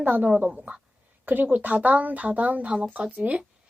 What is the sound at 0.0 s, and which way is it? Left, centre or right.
A woman's voice, right.